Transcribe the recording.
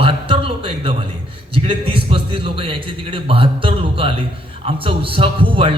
72 लोक एकदम आले. जिकडे 30-35 लोक यायचे तिकडे 72 लोक आले. आमचा उत्साह खूप वाढला.